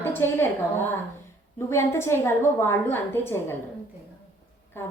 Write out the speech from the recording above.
అంటే చేయలేరు కదా. నువ్వు ఎంత చేయగలవో వాళ్ళు అంతే చేయగలరు. అంతేగా.